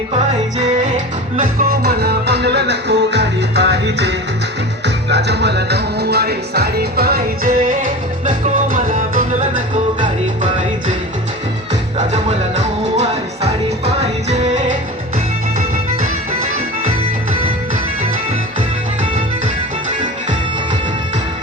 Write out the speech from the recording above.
पाहिजे. नको मला बंगला, नको गाडी पाहिजे, राजा मला नऊवारी साडी पाहिजे. नको मला बंगला, नको गाडी पाहिजे, राजा मला नऊवारी साडी पाहिजे.